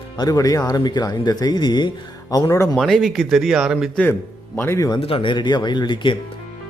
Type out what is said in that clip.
அறுவடையை ஆரம்பிக்கிறான். இந்த செய்தி அவனோட மனைவிக்கு தெரிய ஆரம்பித்து மனைவி வந்துட்டான் நேரடியாக வயல்வெளிக்கே.